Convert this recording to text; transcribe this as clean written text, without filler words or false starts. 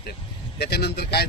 त्याच्यानंतर काय?